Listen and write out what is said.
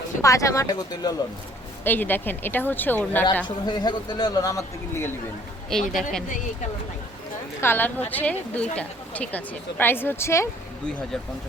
পাজামা। এই যে দেখেন, এটা হচ্ছে ওড়নাটা। এই যে দেখেন, কালার হচ্ছে দুইটা, ঠিক আছে। প্রাইস হচ্ছে 2050।